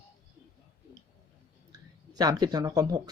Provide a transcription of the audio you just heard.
30 ธันวาคม